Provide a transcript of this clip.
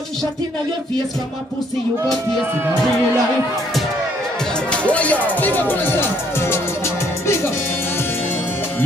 Shot inna your face from a pussy you got face in a real life. Big up yourself. Big up.